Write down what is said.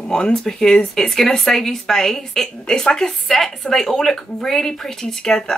Ones because it's gonna save you space. It's like a set, so they all look really pretty together.